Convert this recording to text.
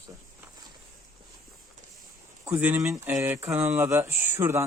Kuzenimin kanalına da şuradan.